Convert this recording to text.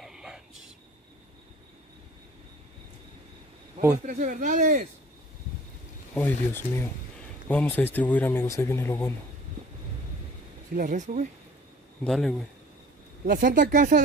No manches. Las 13 verdades. Ay, Dios mío. Vamos a distribuir, amigos. Ahí viene lo bueno. ¿Sí la rezo, güey? Dale, güey. La Santa Casa.